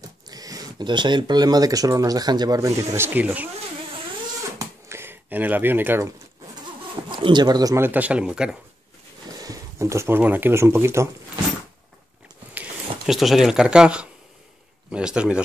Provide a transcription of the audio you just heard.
Entonces hay el problema de que solo nos dejan llevar 23 kilos en el avión y claro, llevar dos maletas sale muy caro. Entonces, pues bueno, aquí ves un poquito. Esto sería el carcaj. Este es mi dos.